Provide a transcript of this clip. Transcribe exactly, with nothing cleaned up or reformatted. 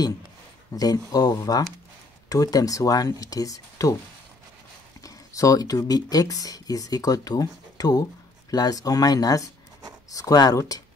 Then over two times one, it is two. So it will be x is equal to two plus or minus square root.